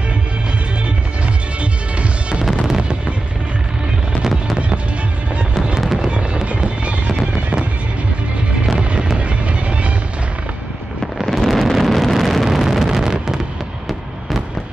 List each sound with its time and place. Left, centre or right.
1.6 s music: right
5.9 s music: right
8.7 s music: right
11.2 s wind noise: centre
12.4 s a sound: centre